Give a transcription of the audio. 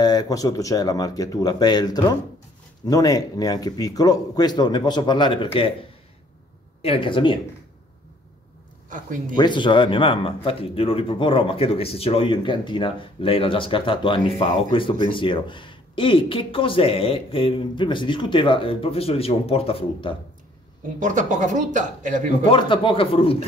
Qua sotto c'è la marchiatura Peltro, non è neanche piccolo, questo ne posso parlare perché era in casa mia. Ah, quindi... Questo ce l'aveva mia mamma, infatti glielo riproporrò, ma credo che se ce l'ho io in cantina lei l'ha già scartato anni fa, ho questo pensiero. E che cos'è? Prima si discuteva, il professore diceva un portafrutta. Un porta poca frutta è la prima cosa. Un porta poca frutta.